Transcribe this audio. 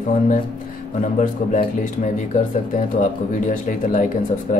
Phone में और numbers को ब्लैक लिस्ट में भी कर सकते हैं। तो आपको वीडियो अच्छी लगी तो like and subscribe.